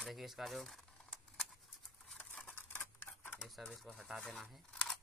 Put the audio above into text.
देखिए इसका जो ये सब इसको हटा देना है।